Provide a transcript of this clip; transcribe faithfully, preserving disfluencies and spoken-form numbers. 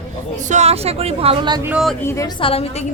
So আশা করি ভালো লাগলো। ঈদের সালামিতে।